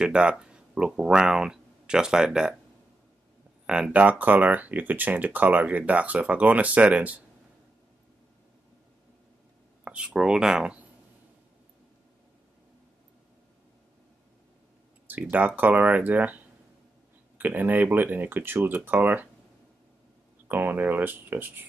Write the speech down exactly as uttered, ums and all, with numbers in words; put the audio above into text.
Your dock look round just like that. And dock color, you could change the color of your dock. So if I go into settings, I scroll down, see dock color right there. You could enable it and you could choose the color. Let's go in there, let's just